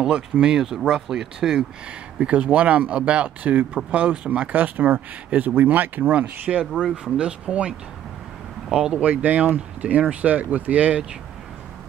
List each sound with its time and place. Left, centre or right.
0.0 s speech: centre
2.1 s speech: right
6.6 s speech: centre
7.1 s speech: right
9.0 s speech: right